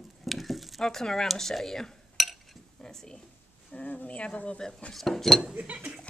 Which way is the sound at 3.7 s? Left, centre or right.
Left.